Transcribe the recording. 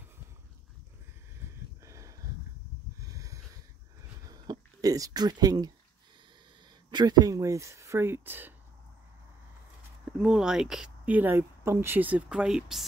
It's dripping, dripping with fruit. More like, you know, bunches of grapes.